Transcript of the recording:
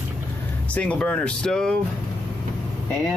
Single burner stove and